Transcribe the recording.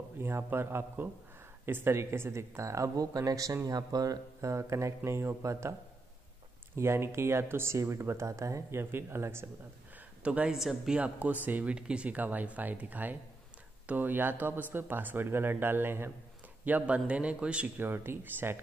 यहाँ पर आपको इस तरीके से दिखता है। अब वो कनेक्शन यहाँ पर कनेक्ट नहीं हो पाता, यानी कि या तो सेव it बताता है या फिर अलग से बताता है। तो गाइस जब भी आपको सेव it किसी का वाईफाई दिखाए तो या तो आप उस पर पासवर्ड गलत डाल रहे हैं या बंदे ने कोई सिक्योरिटी सेट।